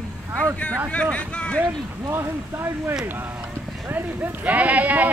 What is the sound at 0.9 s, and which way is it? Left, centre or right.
Speech, left.